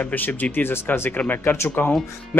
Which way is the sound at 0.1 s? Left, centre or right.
Left.